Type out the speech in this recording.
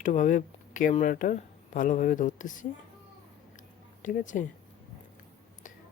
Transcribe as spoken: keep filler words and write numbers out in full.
ভাবে ক্যামেরাটা ভালোভাবে ধরতেছি, ঠিক আছে।